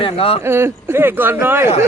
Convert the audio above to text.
แม่นก็ เออ เฮ้ย ก่อนน้อย